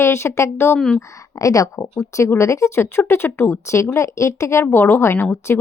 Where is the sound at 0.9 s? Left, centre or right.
Left.